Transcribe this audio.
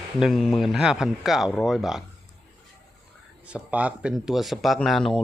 15,900 บาท Spark เป็นตัว Spark Nano.